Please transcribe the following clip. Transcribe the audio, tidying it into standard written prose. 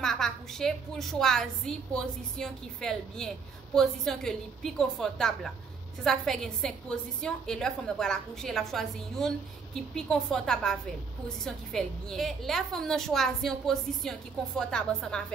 Ap akouche pou l chwazi pozisyon ki fè l byen, pozisyon ke li pi konfòtab la. Se sa k fè gen 5 pozisyon, e lè fanm nan pral akouche, l ap chwazi youn ki pi konfòtab avè l, pozisyon ki fè l byen. E lè fanm nan chwazi yon pozisyon ki konfòtab ansanm avè.